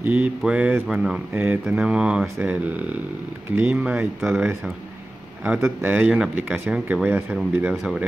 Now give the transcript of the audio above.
Y pues bueno, tenemos el clima y todo eso. Ahorita hay una aplicación que voy a hacer un video sobre.